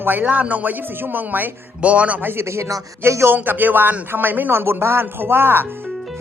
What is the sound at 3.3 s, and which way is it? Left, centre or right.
A man's voice, right.